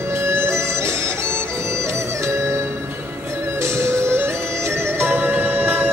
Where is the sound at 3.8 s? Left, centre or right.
Right.